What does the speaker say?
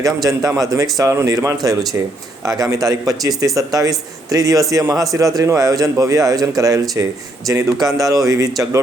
ખેરગામ જનતા માધ્યમિક શાળાનું નિર્માણ થયેલું છે. આગામી તારીખ 25થી 27 ત્રિદિવસીય મહાશિવરાત્રિનું આયોજન ભવ્ય આયોજન કરાયેલ છે, જેની દુકાનદારો વિવિધ ચકડોળ.